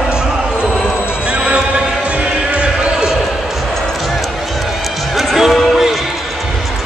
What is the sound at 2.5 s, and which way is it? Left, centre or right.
Basketball bounce, right.